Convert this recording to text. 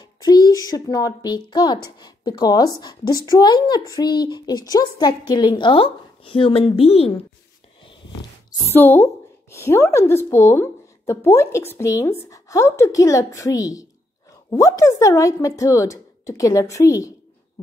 Trees should not be cut because destroying a tree is just like killing a human being. So, here in this poem, the poet explains how to kill a tree. What is the right method to kill a tree?